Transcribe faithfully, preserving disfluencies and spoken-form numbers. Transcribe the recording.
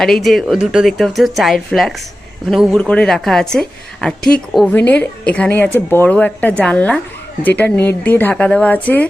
আর এই যে দুটো দেখতে পাচ্ছ চায়ের ফ্ল্যাক্স ওখানে উবুর করে রাখা আছে। আর ঠিক ওভেনের এখানেই আছে বড় একটা জানলা, যেটা নেট দিয়ে ঢাকা দেওয়া আছে।